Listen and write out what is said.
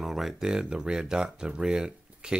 On right there, the red dot, the red K.